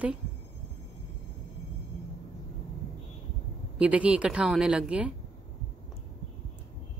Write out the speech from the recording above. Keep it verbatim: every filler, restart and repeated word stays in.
ये देखें इकट्ठा होने लग गया है।